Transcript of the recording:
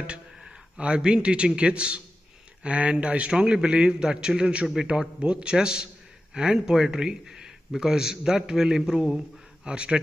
I've been teaching kids, and I strongly believe that children should be taught both chess and poetry because that will improve our